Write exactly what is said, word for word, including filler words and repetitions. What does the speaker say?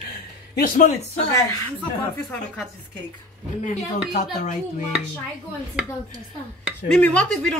You smell it so Okay, I'm so confused how to cut this cake. You don't cut the right way. I go and sit down first. Huh? Mimi, what if we don't